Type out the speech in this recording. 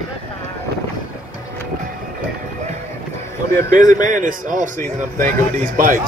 Gonna be a busy man this off season, I'm thinking, with these bikes.